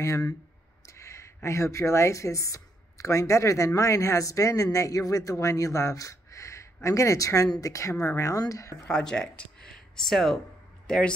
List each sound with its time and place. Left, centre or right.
0.0 s a woman's voice: left
8.8 s speech: centre
9.4 s a sound: centre
10.9 s speech: centre